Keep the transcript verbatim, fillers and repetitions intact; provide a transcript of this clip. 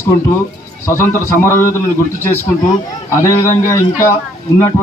చేసుకుంటూ స్వతంత్ర సమరయోధులను గుర్తు చేసుకుంటూ అదేవిధంగా ఇంకా ఉన్నటువంటి.